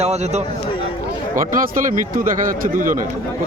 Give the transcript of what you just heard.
যাওয়া যেত। ঘটনাস্থলে মৃত্যু দেখা যাচ্ছে দুজনের।